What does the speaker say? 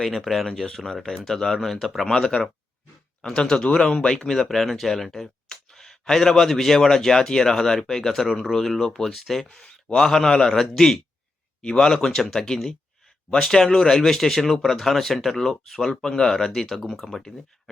పైన ప్రయాణం చేస్తున్నారట. ఎంత దారుణం, ఎంత ప్రమాదకరం. అంతంత దూరం బైక్ మీద ప్రయాణం చేయాలంటే. హైదరాబాద్ విజయవాడ జాతీయ రహదారిపై గత 2 రోజుల్లో పోల్చితే వాహనాల రద్దీ ఇవాళ కొంచెం తగ్గింది. బస్టాండ్లు, రైల్వే స్టేషన్లు, ప్రధాన సెంటర్లో స్వల్పంగా రద్దీ తగ్గుముఖం పట్టింది.